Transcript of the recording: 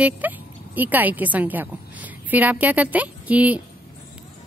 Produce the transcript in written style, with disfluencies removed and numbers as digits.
देखते हैं इकाई की संख्या को। फिर आप क्या करते हैं कि